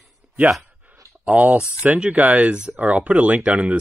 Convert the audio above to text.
Yeah, I'll send you guys, or I'll put a link down in the